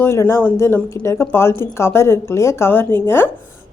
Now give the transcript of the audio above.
இல்லைனா வந்து நம்மக்கிட்ட இருக்க பாலித்தீன் கவர் இருக்கு இல்லையா, கவர் நீங்கள்.